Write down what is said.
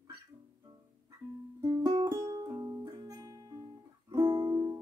(no speech)